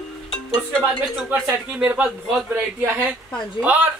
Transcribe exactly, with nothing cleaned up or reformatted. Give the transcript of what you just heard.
उसके बाद में चोकर सेट की मेरे पास बहुत वैरायटियां हैं। हाँ जी। और।